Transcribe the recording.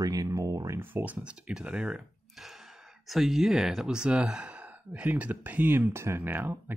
Bring in more reinforcements into that area. So yeah, that was heading to the PM turn now.